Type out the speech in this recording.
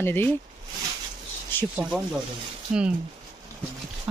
ఇది షిఫాన్.